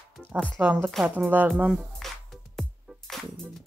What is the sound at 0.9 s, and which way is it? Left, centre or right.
Speech, centre.